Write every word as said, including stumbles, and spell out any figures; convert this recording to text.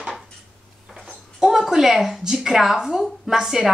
Uma colher de cravo macerado.